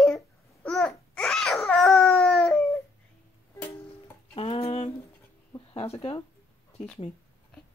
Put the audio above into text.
How's it go? Teach me.